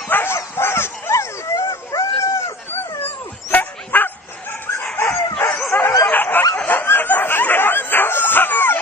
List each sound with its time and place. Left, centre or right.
0.1 s dog: left
2.7 s dog: left
5.4 s bow-wow: left
6.0 s snicker: left